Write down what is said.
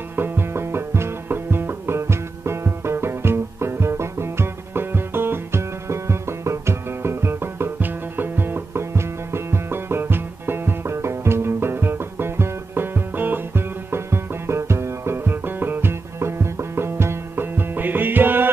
(no speech)